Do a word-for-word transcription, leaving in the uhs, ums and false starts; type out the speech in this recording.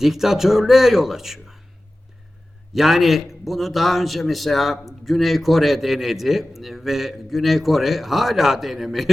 Diktatörlüğe yol açıyor. Yani bunu daha önce mesela Güney Kore denedi ve Güney Kore hala denemeye.